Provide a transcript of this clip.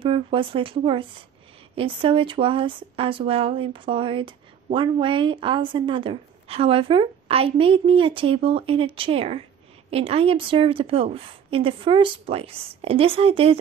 Was little worth, and so it was as well employed one way as another. However, I made me a table and a chair, and I observed above, in the first place. And this I did.